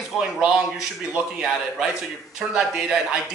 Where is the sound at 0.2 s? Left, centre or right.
Centre.